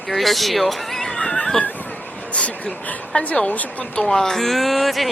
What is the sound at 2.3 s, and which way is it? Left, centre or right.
A woman's voice, left.